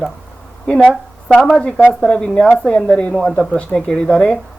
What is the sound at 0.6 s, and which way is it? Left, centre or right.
A woman's voice, centre.